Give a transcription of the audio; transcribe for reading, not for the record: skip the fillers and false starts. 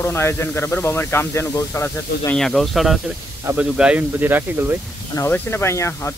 આયોજન કરે, બરાબર. અમારી કામધેનુ ગૌશાળા છે, તો જો અહીંયા ગૌશાળા છે, આ બધું ગાયું બધી રાખી ગયેલું હોય. અને હવે છે ને ભાઈ અહીંયા.